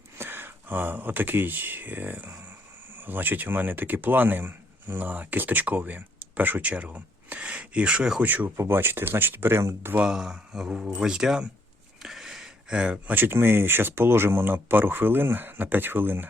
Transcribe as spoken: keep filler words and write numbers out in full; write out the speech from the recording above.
А, отакий, е, значить, у мене такі плани на кісточкові, в першу чергу. І що я хочу побачити? Значить, беремо два гвоздя. Е, Значить, ми зараз положимо на пару хвилин, на п'ять хвилин.